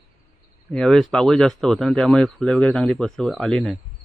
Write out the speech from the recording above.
यावेळेस पाऊस जास्त होता ना, त्यामुळे फुलं वगैरे चांगली पसव आली नाही.